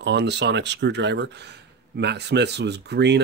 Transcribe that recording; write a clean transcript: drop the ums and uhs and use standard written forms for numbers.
On the sonic screwdriver. Matt Smith's was green.